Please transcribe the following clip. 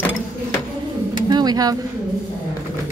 Oh, we have